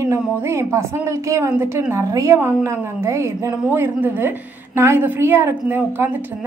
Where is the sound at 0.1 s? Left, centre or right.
Right.